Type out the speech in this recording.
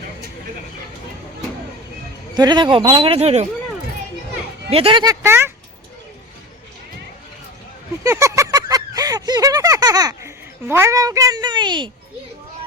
ধরে থাকো, ভালো করে ধরো, ভেতরে থাকতা। ভয় পাও কেন তুমি?